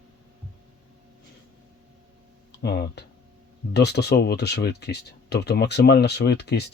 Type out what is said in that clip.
От. Достосовувати швидкість. Тобто максимальна швидкість.